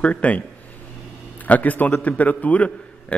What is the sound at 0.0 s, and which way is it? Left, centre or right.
Speech, left.